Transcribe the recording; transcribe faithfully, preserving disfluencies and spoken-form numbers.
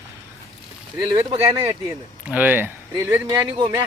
रेल्वेत बघाय नाही वाटते. होय. रेल्वेत मी आणि गोम्या.